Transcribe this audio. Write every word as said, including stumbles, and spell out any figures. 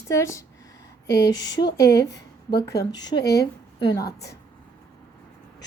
E, şu ev, bakın şu ev ön hat.